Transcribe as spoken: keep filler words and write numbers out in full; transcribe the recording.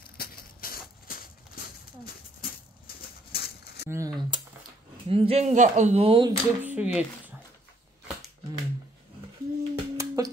Mm. Njenga zopsujeca. Mm.